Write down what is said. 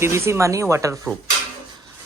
PVC মানে waterproof.